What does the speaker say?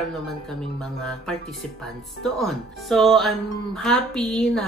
Naman kaming mga participants doon. So, I'm happy na